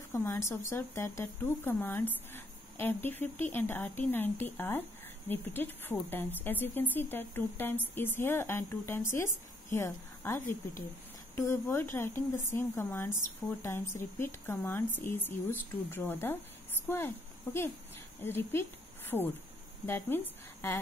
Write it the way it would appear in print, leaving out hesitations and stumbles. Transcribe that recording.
Commands, observe that the two commands FD50 and RT90 are repeated 4 times. As you can see that 2 times is here and 2 times is here are repeated. To avoid writing the same commands 4 times, repeat commands is used to draw the square. Okay, repeat 4. That means